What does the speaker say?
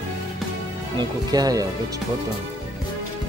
Nws kuv kiag yom, kuv tsis paub rau.